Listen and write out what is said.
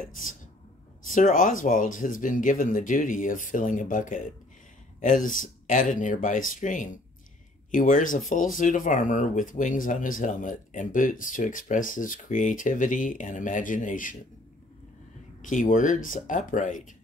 Sir Oswald has been given the duty of filling a bucket as at a nearby stream. He wears a full suit of armor with wings on his helmet and boots to express his creativity and imagination. Keywords: upright,